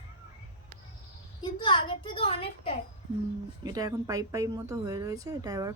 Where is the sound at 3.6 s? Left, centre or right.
Centre.